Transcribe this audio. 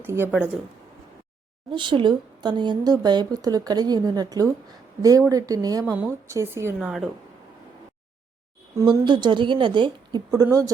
తీయబడదు. మనుష్యులు తన యందు భయభక్తులు కలిగియుండునట్లు దేవుడిట్టి నియమము చేసియున్నాడు. ముందు జరిగినదే ఇప్పుడును.